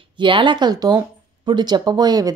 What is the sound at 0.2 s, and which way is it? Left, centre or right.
Speech, right.